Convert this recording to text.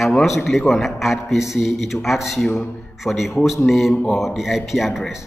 And once you click on add PC, it will ask you for the host name or the IP address.